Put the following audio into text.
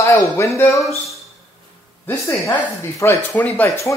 Style windows. This thing has to be probably 20 by 20.